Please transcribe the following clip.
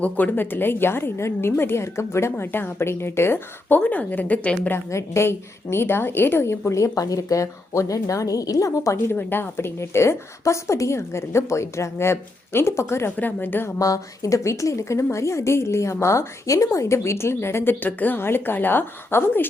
உங்க குடும்பத்துல யாரையும் நான் நிம்மதியா இருக்க விட மாட்டேன் அப்படின்னுட்டு போன அங்கிருந்து கிளம்புறாங்க. டேய், நீதான் ஏதோ என் புள்ளைய பண்ணிருக்க, உன்னை நானே இல்லாம பண்ணிடுவேண்டா அப்படின்னுட்டு பசுபதி அங்கிருந்து போயிடுறாங்க. இந்த பக்கம் ரகுராம் வந்து, அம்மா இந்த வீட்டில் எனக்குன்னு மரியாதையே இல்லையாம்மா, என்னம்மா இந்த வீட்டில் நடந்துட்டு இருக்கு, ஆளுக்காளா அவங்க.